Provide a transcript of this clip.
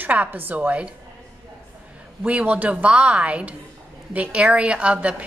Trapezoid, we will divide the area of the